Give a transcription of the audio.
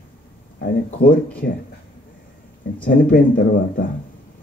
ఆయన కోరిక, చనిపోయిన తర్వాత.